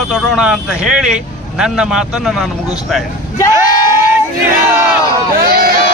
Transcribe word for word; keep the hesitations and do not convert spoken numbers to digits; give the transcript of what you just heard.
ತೊಡೋಣ ಅಂತ ಹೇಳಿ ನನ್ನ ಮಾತನ್ನು ನಾನು ಮುಗಿಸ್ತಾ ಇದ್ದೇನೆ.